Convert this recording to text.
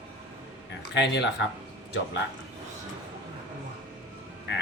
อ่ะแค่นี้แหละครับ จบละ